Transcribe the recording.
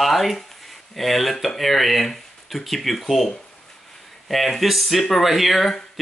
And let the air in to keep you cool. And this zipper right here,